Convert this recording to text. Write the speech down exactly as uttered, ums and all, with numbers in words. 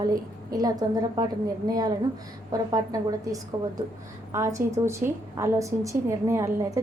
ఇలా తొందరపాటు నిర్ణయాలను పొరపాటున కూడా తీసుకోవద్దు. ఆచితూచి ఆలోచించి నిర్ణయాలను అయితే.